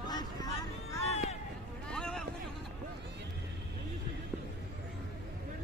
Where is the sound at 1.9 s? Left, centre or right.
Centre.